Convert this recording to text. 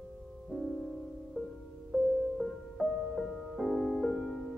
(no speech)